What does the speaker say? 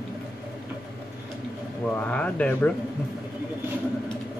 Well, hi, Deborah.